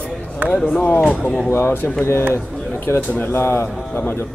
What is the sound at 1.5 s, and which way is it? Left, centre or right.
Speech, left.